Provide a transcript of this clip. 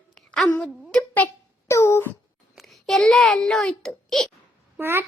ಆ ಮುದ್ದು ಪೆಟ್ಟು ಎಲ್ಲ ಎಲ್ಲೋಯ್ತು. ಈ.